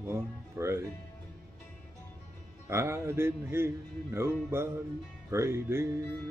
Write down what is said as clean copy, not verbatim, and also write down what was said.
One pray. I didn't hear nobody pray, dear.